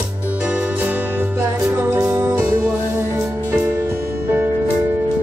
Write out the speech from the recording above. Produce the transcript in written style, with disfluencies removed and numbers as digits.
Back on rewind.